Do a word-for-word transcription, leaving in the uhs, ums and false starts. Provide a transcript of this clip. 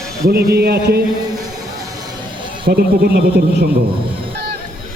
গোলে গিয়ে আছে কদমপুকুর নবতরুণ সংঘ।